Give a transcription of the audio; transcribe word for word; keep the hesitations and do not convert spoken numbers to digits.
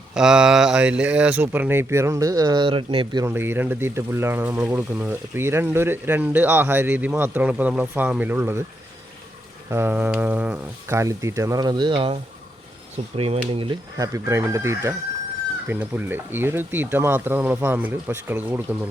അതിൽ super നേപ്പിയറുണ്ട്, red നേപ്പിയറുണ്ട്. ഈ രണ്ട് തീറ്റ പുല്ലാണ് നമ്മൾ കൊടുക്കുന്നത്. അപ്പോൾ ഈ രണ്ടൊരു രണ്ട് ആഹാര രീതി മാത്രമാണ് ഇപ്പോൾ നമ്മുടെ ഫാമിലുള്ളത്. കാലിത്തീറ്റ എന്ന് പറയുന്നത് ആ സുപ്രീം അല്ലെങ്കിൽ ഹാപ്പി പ്രൈമിന്റെ തീറ്റ, പിന്നെ പുല്ല്. ഈ ഒരു തീറ്റ മാത്രമേ നമ്മുടെ ഫാമിൽ പശുക്കൾക്ക് കൊടുക്കുന്നുള്ളൂ.